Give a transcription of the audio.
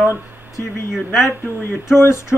On TV, you net, do your tourist.